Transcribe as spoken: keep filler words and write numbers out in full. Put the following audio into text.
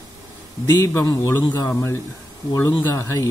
தீபம் ஒழுங்காமல் ஒழுங்காக.